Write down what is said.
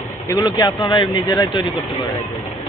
এগুলো কি আপনারা নিজেরাই তৈরি করতে পারেন?